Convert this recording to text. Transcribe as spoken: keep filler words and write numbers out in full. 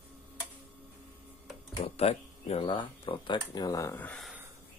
Protect, nyala, protect, nyala.